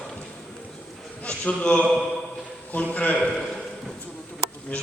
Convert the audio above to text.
Щодо конкретики.